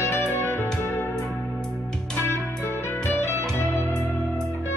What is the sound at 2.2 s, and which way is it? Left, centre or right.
Music, left.